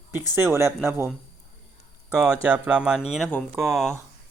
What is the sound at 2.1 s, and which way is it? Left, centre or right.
Speech, centre.